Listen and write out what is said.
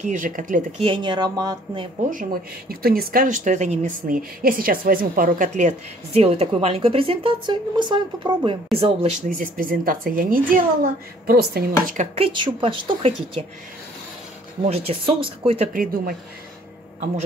Какие же котлеты, какие они ароматные, боже мой, никто не скажет, что это не мясные. Я сейчас возьму пару котлет, сделаю такую маленькую презентацию, и мы с вами попробуем. Заоблачных здесь презентации я не делала, просто немножечко кетчупа, что хотите. Можете соус какой-то придумать, а может